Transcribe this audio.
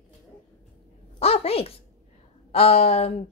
Oh, thanks.